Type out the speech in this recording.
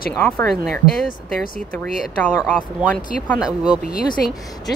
Offer, and there's the $3 off one coupon that we will be using. Just